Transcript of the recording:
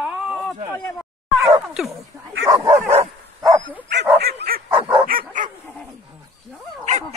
To je.